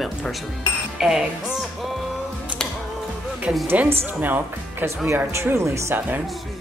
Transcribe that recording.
Milk person. Eggs. Condensed milk, because we are truly Southern.